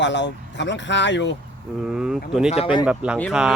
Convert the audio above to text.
เราทำหลังคาอยู่ ตัวนี้จะเป็นแบบหลังคา